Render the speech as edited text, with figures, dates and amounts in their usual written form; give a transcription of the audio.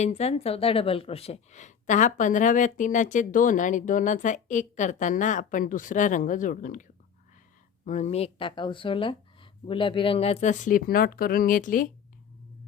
चेनचा 14 double crochet. तर हा 15व्या तीनाचे 2 आणि दोनाचा 1 करताना आपण दुसरा रंग जोडून घेऊ. म्हणून मी एक टाका उसवला, गुलाबी रंगाचा स्लिप not करून घेतली.